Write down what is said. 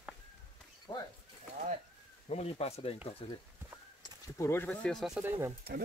Foi. Vai. Vamos limpar essa daí então, você vê. Acho que por hoje vai ser só essa daí mesmo. É.